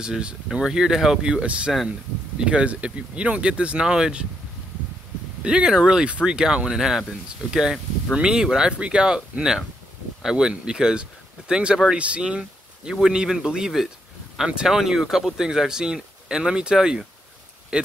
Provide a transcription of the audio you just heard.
And we're here to help you ascend, because if you don't get this knowledge, you're gonna really freak out when it happens, okay? For me, would I freak out? No, I wouldn't, because the things I've already seen, you wouldn't even believe it. I'm telling you a couple things I've seen, and let me tell you, it's